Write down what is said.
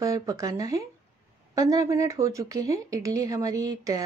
पर पकाना है। 15 मिनट हो चुके हैं, इडली हमारी तैयार।